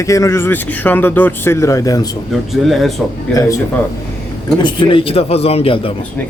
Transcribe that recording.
En ucuz viski şu anda 450 liraydı en son. 450 en son. Bir ay önce falan. Bunun Üstüne iki defa zam geldi ama. Üstüne.